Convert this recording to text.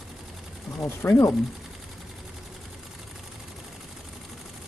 A whole string of them.